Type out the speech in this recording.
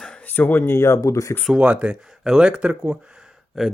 Сьогодні я буду фіксувати електрику.